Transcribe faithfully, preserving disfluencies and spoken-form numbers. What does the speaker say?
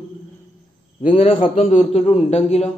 ഇതിങ്ങനെ ഖത്തം തീർത്തിട്ടുണ്ടെങ്കിലോ?